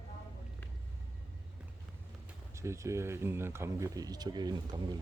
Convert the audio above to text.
제주에 있는 감귤이 이쪽에 있는 감귤.